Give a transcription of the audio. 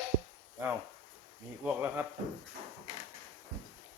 เอา มีอ้วกแล้วครับ